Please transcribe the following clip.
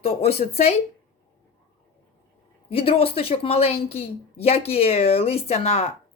То ось оцей відросточок маленький, як і листя на